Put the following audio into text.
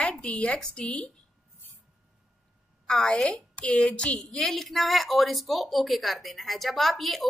DXDIAG ये लिखना है और इसको ओके कर देना है। जब आप ये